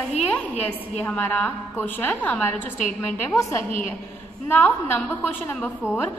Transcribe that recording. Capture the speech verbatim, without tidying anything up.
सही है? यस, ये हमारा क्वेश्चन, हमारा जो स्टेटमेंट है वो सही है। Now number question number four.